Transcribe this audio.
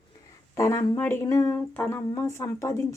తన అమ్మ అడిగిన, తన అమ్మ సంపాదించి.